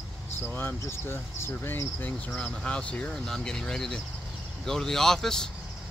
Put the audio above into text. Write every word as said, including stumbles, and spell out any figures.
So I'm just uh, surveying things around the house here, and I'm getting ready to go to the office.